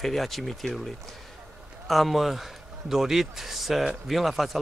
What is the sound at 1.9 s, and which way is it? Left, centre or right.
A man's voice, centre.